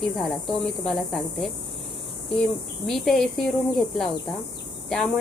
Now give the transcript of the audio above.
झाला तो मी तुम्हाला सांगते की मी ते AC room घेतला होता, त्यामुळे.